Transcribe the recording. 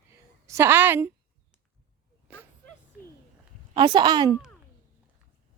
Saan? Ah, saan?